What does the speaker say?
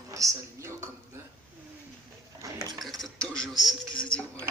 Написали мелкому, да? Это как-то тоже его все-таки задевает.